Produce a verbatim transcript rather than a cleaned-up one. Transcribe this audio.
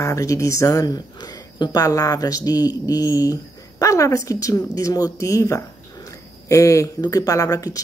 De desânimo, com palavras de, de palavras que te desmotivam, é, do que palavras que te